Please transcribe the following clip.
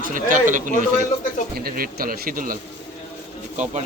চার কালার পূর্ণিমা শাড়ি। এটা red colour, সিঁদুর লাল, কপার।